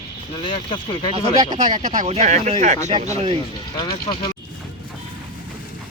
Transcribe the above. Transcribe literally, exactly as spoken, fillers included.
নাহলে এক কাজ করে কাইটে ফেলাই। আচ্ছা, একটা থাক, একটা থাক, ওটা একটা হয়ে গেছে, ওটা একটা হয়ে গেছে। কারণ এক পাশে।